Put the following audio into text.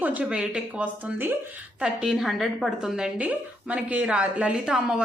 కొంచెం వెయిట్ ఎక్కువ వస్తుంది. 1300 పడుతుందండి. మనకి లలిత అమ్మవారి.